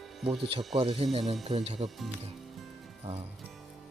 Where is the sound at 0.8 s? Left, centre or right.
Right.